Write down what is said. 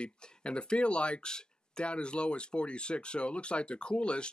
And the feel likes down as low as 46. So it looks like the coolest.